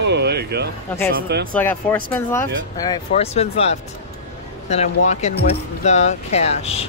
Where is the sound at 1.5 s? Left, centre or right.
Centre.